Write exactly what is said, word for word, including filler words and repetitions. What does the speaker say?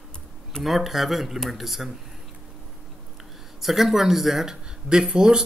Do not have an implementation. Second point is that they force